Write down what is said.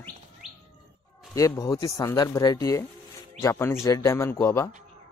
ये बहुत ही शानदार वैरायटी है Japanese red diamond guava.